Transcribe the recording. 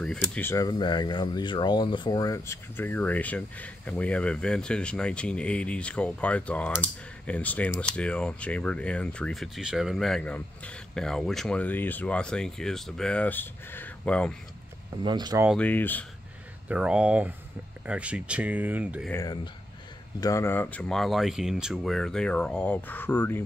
357 Magnum. These are all in the 4-inch configuration, and we have a vintage 1980s Colt Python in stainless steel chambered in 357 Magnum. Now, which one of these do I think is the best? Well, amongst all these, they're all actually tuned and done up to my liking to where they are all pretty